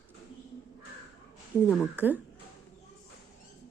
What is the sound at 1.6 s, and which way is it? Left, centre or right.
Speech, centre.